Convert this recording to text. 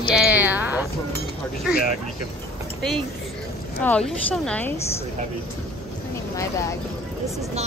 Yeah. I'll get your bag and you can. Thanks. Oh, you're so nice. Pretty heavy. I need my bag. This is not.